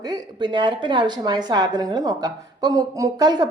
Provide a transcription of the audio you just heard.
പിന്നെ അരപ്പിനാവശ്യമായ സാധനങ്ങൾ നോക്കാം. അപ്പോൾ 3/4 കപ്പ്.